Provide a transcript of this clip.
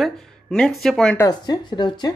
Next যে পয়েন্টটা আসছে সেটা হচ্ছে।